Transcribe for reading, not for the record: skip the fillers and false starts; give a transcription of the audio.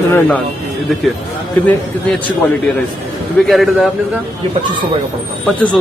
ये देखिए कितनी कितनी अच्छी क्वालिटी है गाइस। तो ये क्या रेट बताया आपने इसका? ये 2500 रुपये का पड़ता है। 2500।